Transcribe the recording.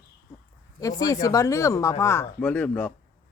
FC สิบ่ลืมบ่พ่อ บ่ลืมดอก